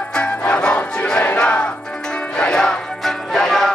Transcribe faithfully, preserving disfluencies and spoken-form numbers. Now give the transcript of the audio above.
L'aventure est là, Gaïa, Gaïa.